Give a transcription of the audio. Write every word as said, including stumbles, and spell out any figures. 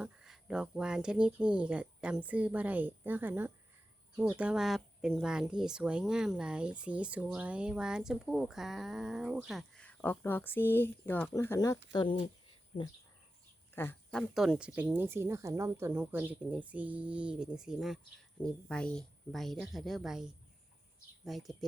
ดอกหวานชนิดนี้ก็จำชื่อบ่ได้เนาะค่ะเนาะ ฮู้แต่ว่าเป็นหวานที่สวยงามหลาย สีสวยหวานชมพูขาวค่ะ ออกดอกสีดอกเนาะค่ะเนาะต้นนี้นะ ค่ะลำต้นจะเป็นจังซี่เนาะค่ะลำต้นของเพิ่นจะเป็นจังซี่เป็นจังซี่มาอันนี้ใบใบเด้อค่ะเด้อใบ ใบจะเป็น